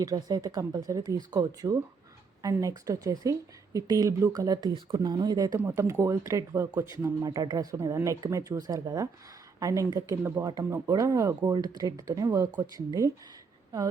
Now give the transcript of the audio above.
ఈ డ్రెస్ అయితే కంపల్సరీ తీసుకోవచ్చు. అండ్ నెక్స్ట్ వచ్చేసి ఈ teal blue colour తీసుకున్నాను. ఇదైతే మొత్తం gold thread work వచ్చిందనమాట డ్రెస్ మీద. నెక్ మీద చూసారు కదా. అండ్ ఇంకా కింద బాటంలో కూడా గోల్డ్ థ్రెడ్తోనే వర్క్ వచ్చింది.